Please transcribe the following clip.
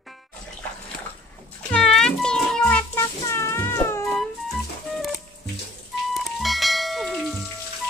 Mati, wet na.